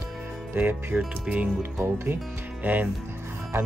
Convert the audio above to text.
They appear to be in good quality, and